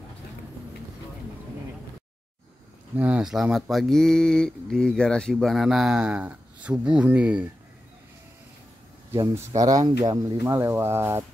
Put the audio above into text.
Nah, selamat pagi di garasi Banana. Subuh nih. Jam sekarang jam 5 lewat.